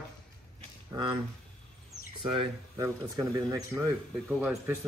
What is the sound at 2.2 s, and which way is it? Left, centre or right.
Speech, centre.